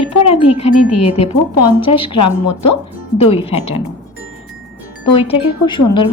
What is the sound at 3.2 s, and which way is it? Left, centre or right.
Speech, centre.